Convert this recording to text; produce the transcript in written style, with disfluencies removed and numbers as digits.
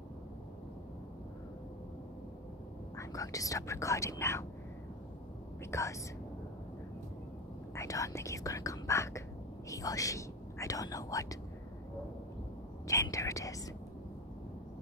I'm going to stop recording now because I don't think he's going to come back. He or she. I don't know what gender it is.